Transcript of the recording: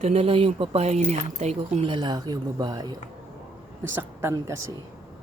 Ito na lang yung papayang iniantay ko kung lalaki o babae. Oh. Nasaktan kasi.